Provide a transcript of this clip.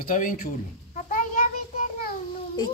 Está bien chulo. Papá, ¿ya viste la?